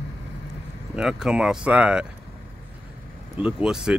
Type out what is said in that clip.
Now I come outside. Look what's sitting.